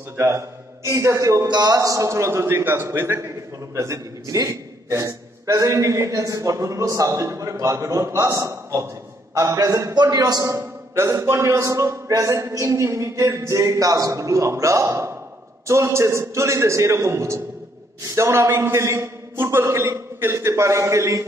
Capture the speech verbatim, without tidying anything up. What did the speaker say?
যায়, এই জাতীয় কাজ সচরাচর যে কাজ হয়ে থাকে, এটা হলো present indefinite tense. Present indefinite টেন্সের গঠন হলো সাবজেক্টের পরে ভার্বের one plus object. আর present continuous, present continuous হলো প্রেজেন্ট ইনডিফিনিটের যে কাজগুলো আমরা চলছে চলিতেছে এরকম বুঝি। যেমন আমি খেলি, ফুটবল খেলি, খেলতে পারি, খেলি।